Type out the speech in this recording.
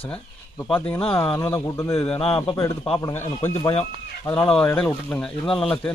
இப்போ பார்த்தீங்கன்னா அண்ணன் தான் கூப்பிட்டு வந்து நான் அப்பப்போ எடுத்து பார்ப்பேனுங்க. எனக்கு கொஞ்சம் பயம், அதனால் இடையில விட்டுட்டுங்க. இருந்தாலும் நல்லா.